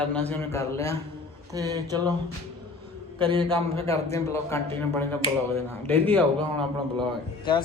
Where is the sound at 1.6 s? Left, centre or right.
Centre.